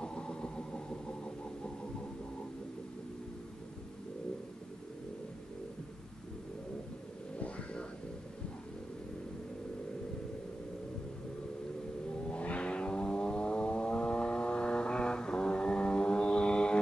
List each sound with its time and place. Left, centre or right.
0.0 s vehicle: left
7.3 s a sound: left
12.3 s vehicle: left